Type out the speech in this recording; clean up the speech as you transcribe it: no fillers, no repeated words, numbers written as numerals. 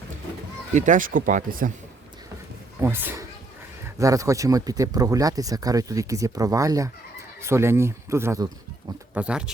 І теж купатися. Ось. Зараз хочемо піти прогулятися. Кажуть, тут якісь є провалля соляні. Тут зразу от базарчик.